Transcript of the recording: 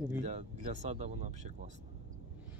Для сада вона взагалі класна.